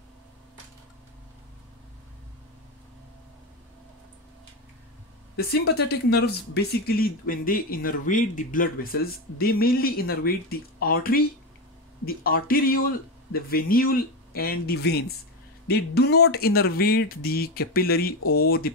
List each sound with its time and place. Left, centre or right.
5.5 s speech: left